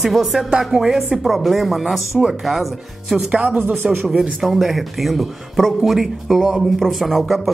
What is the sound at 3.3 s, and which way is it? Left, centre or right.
Speech, right.